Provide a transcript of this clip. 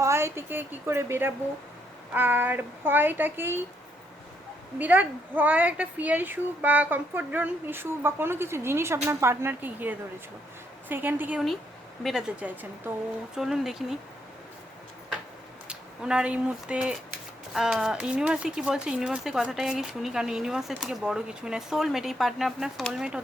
ভয় থেকে কী করে বেরাবো, আর ভয়টাকেই বিরাট ভয়, একটা ফিয়ার ইস্যু বা comfort zone issue বা কোনো কিছু জিনিস আপনার পার্টনারকে ঘিরে ধরেছিল, সেইখান থেকে উনি বেরাতে চাইছেন। তো চলুন দেখিনি ওনার এই মুহূর্তে ইউনিভার্সে কী বলছে। ইউনিভার্সের কথাটাই আগে শুনি, কারণ ইউনিভার্সের থেকে বড় কিছু না। সোলমেট, এই পার্টনার আপনার সোলমেট।